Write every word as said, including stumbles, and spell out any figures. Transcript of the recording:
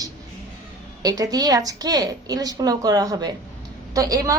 এটা দিয়ে আজকে ইলিশ পোলাও করা হবে। তো এই মাছ।